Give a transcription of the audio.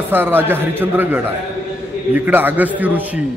असा राजा हरिश्चंद्रगड आहे. इकडं अगस्ती ऋषी.